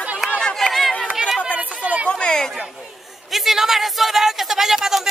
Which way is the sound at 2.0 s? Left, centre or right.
Left.